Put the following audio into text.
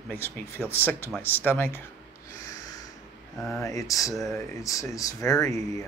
Makes me feel sick to my stomach. It's very.